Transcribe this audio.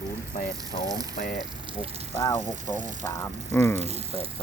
0828696263 08.